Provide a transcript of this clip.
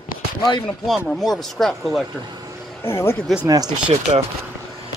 I'm not even a plumber. I'm more of a scrap collector. Hey, look at this nasty shit though.